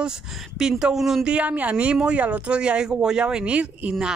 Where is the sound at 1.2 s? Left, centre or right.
Right.